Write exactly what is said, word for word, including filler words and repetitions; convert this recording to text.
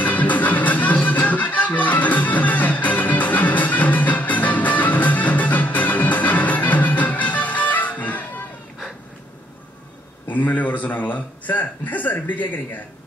உண்மையிலே வர சொன்னாங்களா? சார், என்ன சார் இப்படி கேக்குறீங்க?